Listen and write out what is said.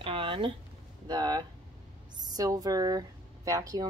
On the silver vacuum.